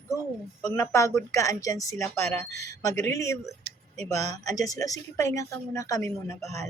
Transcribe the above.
Go. Pag napagod ka, andyan sila para mag-relieve, 'di ba? Andyan sila, "Sige, pahinga ka muna, kami muna bahala."